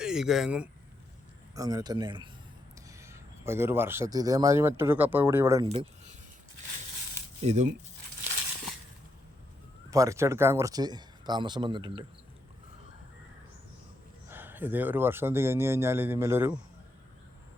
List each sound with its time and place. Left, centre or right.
0.0 s a man's voice: centre
7.4 s speech: right
9.9 s speech: centre
14.3 s speech: centre